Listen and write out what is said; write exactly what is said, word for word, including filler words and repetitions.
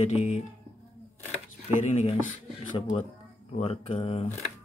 Jadi sepiring nih guys, bisa buat keluarga.